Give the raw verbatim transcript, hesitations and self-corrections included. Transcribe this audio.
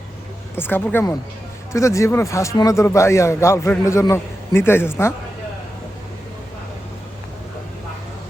তো কাপড় কেমন? তুই তো জীবনে ফার্স্ট মনে হয় তোর বা- ইয়া গার্লফ্রেন্ডের জন্য নিতে আইছিস না?